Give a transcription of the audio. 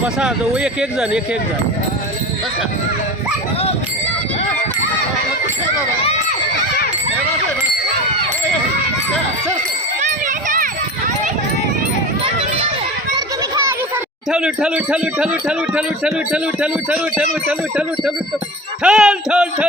बसा, एक एक जण, एक एक जण. विठ्ठल विठ्ठल विठ्ठल विठ्ठल विठ्ठल विठ्ठल विठ्ठल विठ्ठल विठ्ठल विठ्ठल विठ्ठल विठ्ठल विठ्ठल विठ्ठल विठ्ठल ठल ठल ठल.